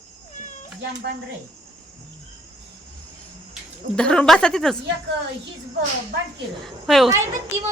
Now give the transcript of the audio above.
जाम बांध रे. धरून बसा तिथंच. एक हीच बांध केलं. होय हो. काय म्हणती?